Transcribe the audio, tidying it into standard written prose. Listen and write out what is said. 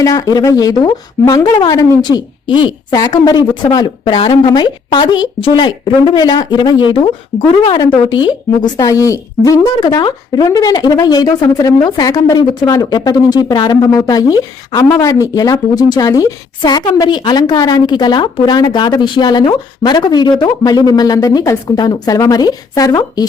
2025 మంగళవారం నుంచి ఈ శాకంబరి ఉత్సవాలు ప్రారంభమై 10 జూలై 2025 గురువారం తోటి ముగుస్తాయి. విన్నారు కదా, 2025 సంవత్సరంలో శాకంబరి ఉత్సవాలు ఎప్పటి నుంచి ప్రారంభమవుతాయి, అమ్మవారిని ఎలా పూజించాలి, శాకంబరి అలంకారానికి గల పురాణ గాథ విషయాలను మరొక వీడియోతో మళ్ళీ మిమ్మల్ని అందరినీ కలుసుకుంటాను. సెలవు మరి. సర్వం.